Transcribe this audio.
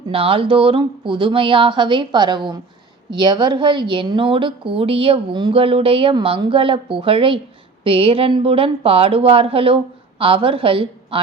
நாள்தோறும் புதுமையாகவே பரவும். எவர்கள் என்னோடு கூடிய உங்களுடைய மங்கள புகழை பேரன்புடன் பாடுவார்களோ அவர்கள்.